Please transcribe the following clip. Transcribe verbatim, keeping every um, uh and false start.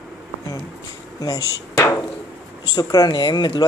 مم. ماشي، شكرا يا ام. دلوقتي.